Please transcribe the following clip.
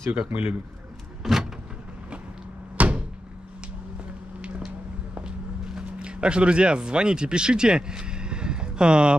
Все как мы любим. Так что, друзья, звоните, пишите.